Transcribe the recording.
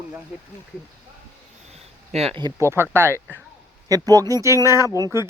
ยังเห็ดมันขึ้น เนี่ยเห็ดปวกภาคใต้ เห็ดปวกจริง ๆ นะครับผมคือ